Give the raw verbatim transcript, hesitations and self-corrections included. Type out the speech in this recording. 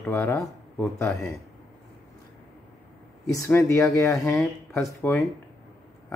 बंटवारा होता है। इसमें दिया गया है फर्स्ट पॉइंट।